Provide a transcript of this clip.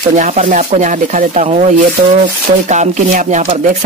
तो यहाँ पर मैं आपको यहाँ दिखा देता हूँ, ये तो कोई काम की नहीं, आप यहाँ पर देख।